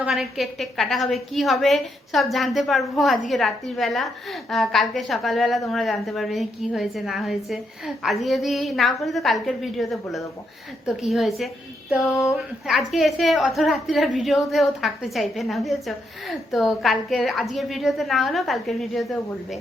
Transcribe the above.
ওখানে cake take কাটা হবে, কি হবে সব জানতে পারবো আজকে রাত্রিবেলা। কালকে সকালবেলা তোমরা জানতে পারবে কি হয়েছে না হয়েছে। আজকে যদি না করি তো কালকের ভিডিওতে বলে দেবো তো কি হয়েছে। তো আজকে এসে অত রাত্রির ভিডিওতেও থাকতে চাইবে না, বুঝেছো তো? আজকের ভিডিওতে না হলেও কালকের ভিডিওতেও বলবে।